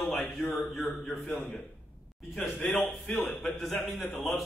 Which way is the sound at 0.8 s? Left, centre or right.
Centre.